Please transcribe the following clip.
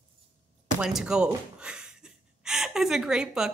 One to Go. It's a great book.